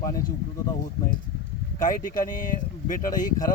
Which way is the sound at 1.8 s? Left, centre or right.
Left.